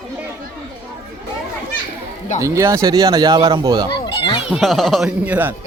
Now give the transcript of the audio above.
இங்கே தான் சரியான வியாபாரம் போதான். இங்கே தான்.